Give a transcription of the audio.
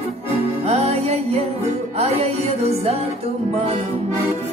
А я еду за туманом.